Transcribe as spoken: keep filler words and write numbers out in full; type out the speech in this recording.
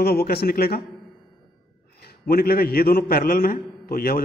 होगा वो कैसे निकलेगा, वो निकलेगा ये दोनों पैरेलल में है तो यह हो।